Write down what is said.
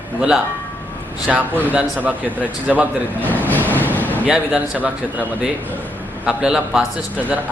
मला शहापूर विधानसभा क्षेत्राची जबाबदारी दिली. या विधानसभा क्षेत्रामध्ये आपल्याला 65,000.